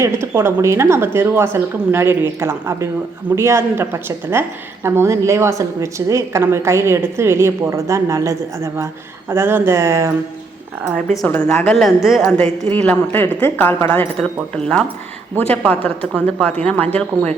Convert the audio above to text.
எடுத்து போட முடியும்னா நம்ம தெருவாசலுக்கு முன்னாடி அப்படி வைக்கலாம். அப்படி முடியாதுன்ற பட்சத்தில் நம்ம வந்து நிலைவாசலுக்கு வச்சது நம்ம கையில் எடுத்து வெளியே போடுறது தான் நல்லது. அதாவது அந்த எப்படி சொல்கிறது, நகலில் வந்து அந்த திரியெல்லாம் மட்டும் எடுத்து கால் படாத இடத்துல போட்டுடலாம். பூஜை பாத்திரத்துக்கு வந்து பார்த்திங்கன்னா மஞ்சள் குங்குமம்.